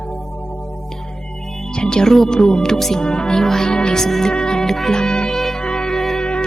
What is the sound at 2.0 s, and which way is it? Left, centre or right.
Speech, centre.